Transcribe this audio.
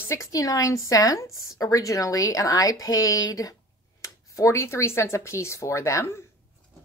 69 cents originally, and I paid 43 cents a piece for them.